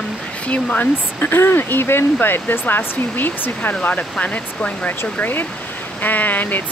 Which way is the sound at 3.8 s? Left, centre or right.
Left.